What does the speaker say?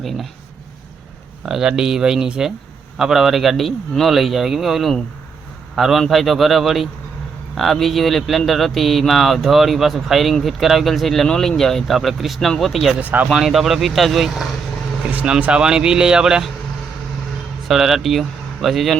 કરીને. આ ગાડી ભાઈની છે, આપણા વાળી ગાડી ન લઈ જાય, કેમ કે ઓલું R15 તો ઘરે પડી. આ બીજી ઓલી સ્પ્લેન્ડર હતી, એમાં ધોળી પાછું ફાયરિંગ ફિટ કરાવી ગયેલ છે, એટલે ન લઈને જાય. તો આપણે કૃષ્ણમ પહોંચી ગયા, તો સા પાણી તો આપણે પીતા જ હોય. કૃષ્ણમ સા પાણી પી લઈએ આપણે સડે રાટીયું. પછી જો.